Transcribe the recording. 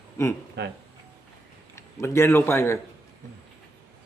อืม ใช่ มันเย็นลงไปไง